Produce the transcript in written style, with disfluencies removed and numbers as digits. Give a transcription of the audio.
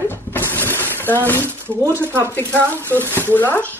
Dann rote Paprika fürs Gulasch.